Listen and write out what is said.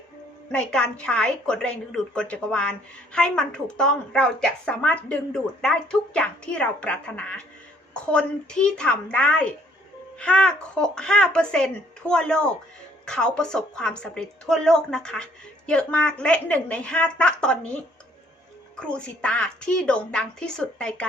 ในการใช้กฎแรงดึงดูดกฎจักรวาล ให้มันถูกต้องเราจะสามารถดึงดูดได้ทุกอย่างที่เราปรารถนา คนที่ทำได้ 5%ทั่วโลก เขาประสบความสำเร็จทั่วโลกนะคะ เยอะมากและ1ใน5ณตอนนี้ ครูสิตาที่โด่งดังที่สุดในการ